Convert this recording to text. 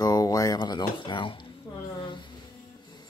Go away, I've had enough now.